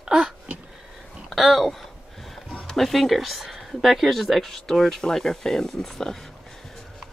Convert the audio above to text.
Ah, ow, my fingers. Back here's just extra storage for like our fans and stuff.